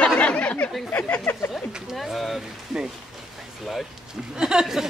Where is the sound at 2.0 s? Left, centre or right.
Centre.